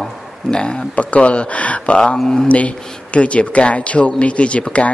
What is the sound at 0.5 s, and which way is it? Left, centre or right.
Speech, left.